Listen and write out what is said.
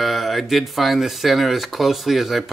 I did find the center as closely as I